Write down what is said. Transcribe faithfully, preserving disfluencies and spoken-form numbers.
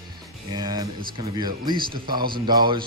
And it's gonna be at least a thousand dollars.